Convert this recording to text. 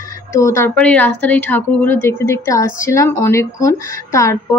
তো তারপরে এই রাস্তার এই ঠাকুরগুলো দেখতে দেখতে আসছিলাম অনেকক্ষণ। তারপর।